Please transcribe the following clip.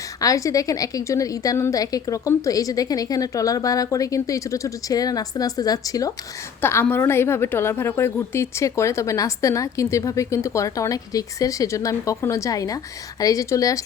আর যে দেখেন এক একজনের ঈদ আনন্দ এক এক রকম। তো এই যে দেখেন এখানে ট্রলার ভাড়া করে কিন্তু এই ছোটো ছোটো ছেলেরা নাচতে নাচতে যাচ্ছিল। তো আমারও না এইভাবে ট্রলার ভাড়া করে ঘুরতে ইচ্ছে করে, তবে নাচতে না, কিন্তু এভাবে কিন্তু করাটা অনেক রিস্কের, সেজন্য আমি কখনো যাই না। আর এই যে চলে।